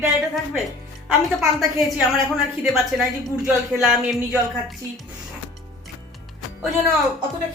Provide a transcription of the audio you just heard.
ডায়েটে থাকবে। আমি তো পান্তা খেয়েছি, আমার এখন আর খিদে পাচ্ছে না। এই যে গুড় জল খেলাম, এমনি জল খাচ্ছি, ওই জন্য অতটা।